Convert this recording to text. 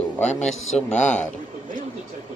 Why am I so mad?